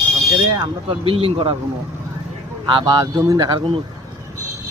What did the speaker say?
আমরা তো বিল্ডিং করার কোনো আবার জমিন রাখার কোনো।